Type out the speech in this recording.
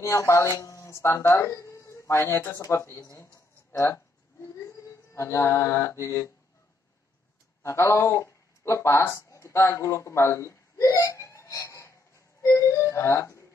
Ini yang paling standar mainnya itu seperti ini ya. Hanya di. Nah, kalau lepas kita gulung kembali. Ya.